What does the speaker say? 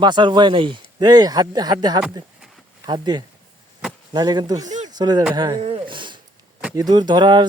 বাঁচার উপায় নাই। এই হাত দে, হাত দে, হাত দে, হাত দে, নাহলে কিন্তু চলে যাবে। হ্যাঁ, ইঁদুর ধরার।